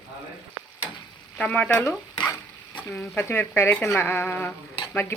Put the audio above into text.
టమాటాలు పచ్చిమిరపకాయలు అయితే మగ్గి.